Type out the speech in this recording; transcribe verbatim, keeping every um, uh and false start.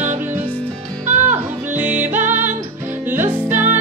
Hab Lust auf Leben, Lust.